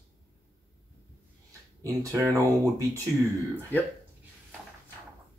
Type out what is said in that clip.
Internal would be 2. Yep.